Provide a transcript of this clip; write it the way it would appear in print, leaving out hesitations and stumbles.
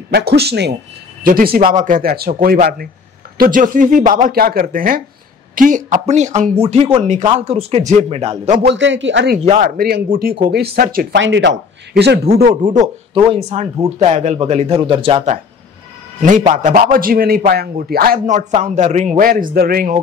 मैं खुश नहीं हूं। ज्योतिषी बाबा कहते हैं अच्छा कोई बात नहीं। तो ज्योतिषी बाबा क्या करते हैं कि अपनी अंगूठी को निकाल कर उसके जेब में डाल देते हैं। बोलते हैं कि अरे यार मेरी अंगूठी खो गई, search it, find it out, इसे ढूंढो ढूंढो। तो वो इंसान ढूंढता है, अगल बगल इधर उधर जाता है, नहीं पाता। बाबा जी मैं नहीं पाया अंगूठी, I have not found the ring, where is the ring?